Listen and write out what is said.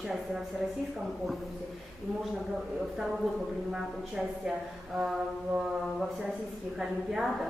Участие во всероссийском конкурсе, и второй год мы принимаем участие во всероссийских олимпиадах.